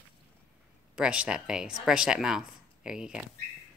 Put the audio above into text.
Brush that face. Brush that mouth. There you go.